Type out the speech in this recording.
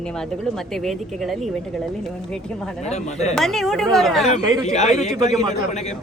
ಧನ್ಯವಾದಗಳು. ಮತ್ತೆ ವೇದಿಕೆಗಳಲ್ಲಿ, ಇವೆಂಟ್ಗಳಲ್ಲಿ ನಿಮ್ಮನ್ನು ಭೇಟಿ ಮಾಡೋಣ. ಬನ್ನಿ, ಊಟಕ್ಕೆ ಹೋಗೋಣ. ಕೈರುಚಿ ಬಗ್ಗೆ ಮಾತಾಡ್ತಾರೆ.